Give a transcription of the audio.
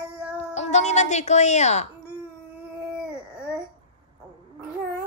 엉덩이만 들 거예요.